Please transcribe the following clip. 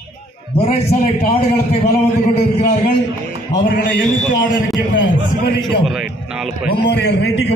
துரை select ஆடுகளத்தை வலம் வந்து கொண்டிருக்கிறார்கள். அவர்களை எதிர்த்து ஆட இருக்கின்ற சிவலிங்கம் ரைட் 4 மெமோரியல் ரெட்டி.